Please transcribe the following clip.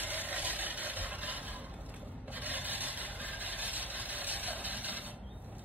(no speech)